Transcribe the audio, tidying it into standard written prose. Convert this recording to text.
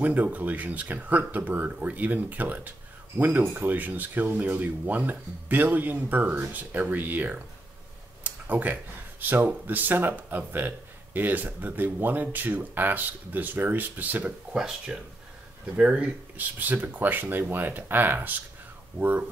Window collisions can hurt the bird or even kill it. Window collisions kill nearly 1 billion birds every year. Okay, so the setup of it is that they wanted to ask this very specific question. The very specific question they wanted to ask were,